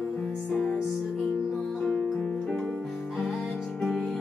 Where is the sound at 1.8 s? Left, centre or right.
Centre.